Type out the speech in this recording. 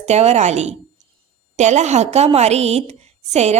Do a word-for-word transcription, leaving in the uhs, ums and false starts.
रस्त्यावर आली. त्याला हाका मारीत सैराट.